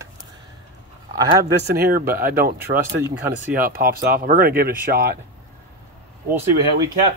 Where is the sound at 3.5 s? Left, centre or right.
Right.